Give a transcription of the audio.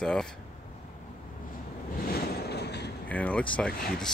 Stuff. And it looks like he just